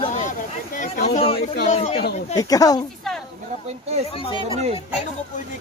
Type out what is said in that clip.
Ikaw daw, ikaw, ikaw. Ikaw. Mira Puentes, si Rene.